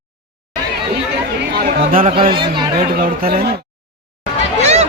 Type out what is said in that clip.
मद्दाला college rate గౌడతలేను.